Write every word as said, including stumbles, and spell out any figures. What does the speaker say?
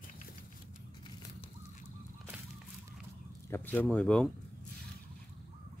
Cặp số mười bốn.